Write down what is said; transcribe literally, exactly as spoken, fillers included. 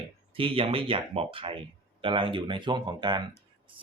ที่ยังไม่อยากบอกใครกำลังอยู่ในช่วงของการ